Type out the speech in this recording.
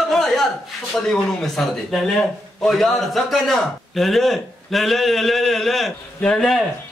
مړه یار، څه په لیونو مې سر دی. لالا. او یار ځکه نه. لالا لالا لالا لالا لالا.